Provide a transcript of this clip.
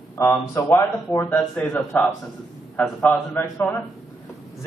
So y to the fourth, that stays up top since it has a positive exponent. Z